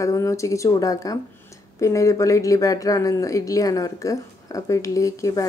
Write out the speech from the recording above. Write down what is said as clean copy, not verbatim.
അതൊന്ന് ഉച്ചയ്ക്ക് ചൂടാക്കാം. പിന്നെ ഇതേപോലെ ഇഡ്ഡലി ബാറ്ററാണ്, ഇഡ്ഡലിയാണ് അവർക്ക്. അപ്പോൾ ഇഡ്ഡലിക്ക്.